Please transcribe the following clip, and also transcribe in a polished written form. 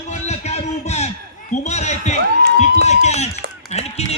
खेळाडू उभा आहे. Kumar, I think, टिपलाय catch. आणखीन.